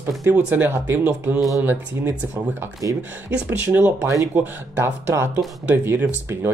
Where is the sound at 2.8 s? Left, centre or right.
Right.